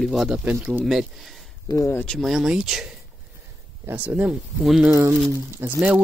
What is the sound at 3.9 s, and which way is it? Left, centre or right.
Speech, centre.